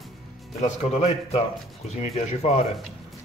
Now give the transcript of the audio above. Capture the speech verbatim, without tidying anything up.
Nella scatoletta, così mi piace fare,